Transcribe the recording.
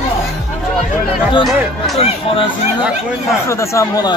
Butun Xorazmni faxri desam bo'ladi.